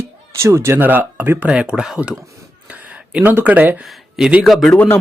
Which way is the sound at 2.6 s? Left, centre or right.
Centre.